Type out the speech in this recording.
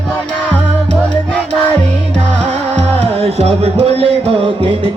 না, বলতে পারি না, সব ভুলিব কিন্তু।